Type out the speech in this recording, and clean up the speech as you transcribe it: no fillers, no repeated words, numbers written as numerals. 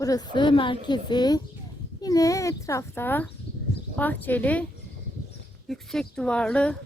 Burası merkezi. Yine etrafta bahçeli, yüksek duvarlı.